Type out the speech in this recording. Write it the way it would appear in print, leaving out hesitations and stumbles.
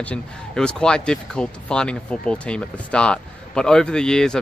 It was quite difficult finding a football team at the start, but over the years I've